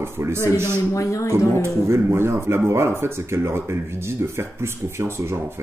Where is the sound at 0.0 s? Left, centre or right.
Right.